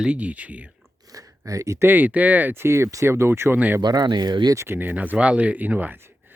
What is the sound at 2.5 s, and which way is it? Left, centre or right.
Speech, right.